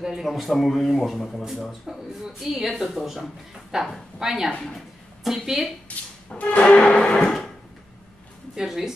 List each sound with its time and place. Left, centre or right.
0.0 s speech: centre
4.5 s a woman's voice: centre
5.9 s music: left
8.5 s speech: centre